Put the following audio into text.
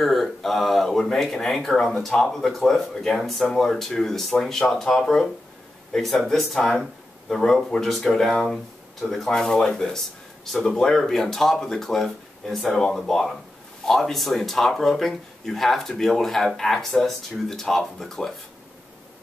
Would make an anchor on the top of the cliff, again similar to the slingshot top rope, except this time the rope would just go down to the climber like this. So the belayer would be on top of the cliff instead of on the bottom. Obviously in top roping, you have to be able to have access to the top of the cliff.